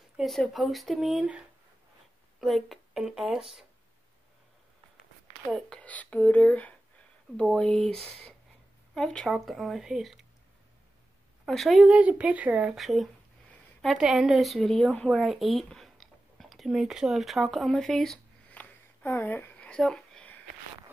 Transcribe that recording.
It's supposed to mean like an S, like scooter, boys. I have chocolate on my face. I'll show you guys a picture actually at the end of this video what I ate to make so I have chocolate on my face. Alright, so.